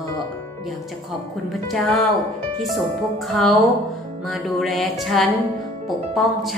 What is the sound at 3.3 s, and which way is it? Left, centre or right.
A woman's voice, centre.